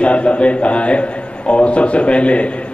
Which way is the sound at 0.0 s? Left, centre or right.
Left.